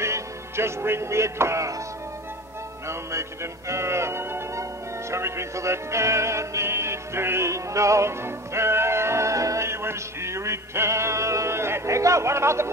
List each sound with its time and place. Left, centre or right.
0.0 s music: right
2.9 s music: right